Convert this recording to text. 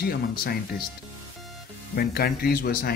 Among scientists. When countries were